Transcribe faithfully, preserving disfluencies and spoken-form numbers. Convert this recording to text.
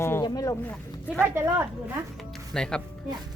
สียังไม่ลงเนี่ยคิดว่าจะรอดอยู่นะ ไหนครับ เนี่ย